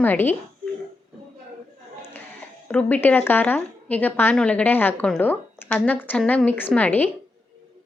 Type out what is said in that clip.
ಮಾಡಿ. ರುಬ್ಬಿಟ್ಟಿರೋ ಖಾರ ಈಗ ಪಾನ್ ಒಳಗಡೆ ಹಾಕ್ಕೊಂಡು ಅದನ್ನ ಚೆನ್ನಾಗಿ ಮಿಕ್ಸ್ ಮಾಡಿ.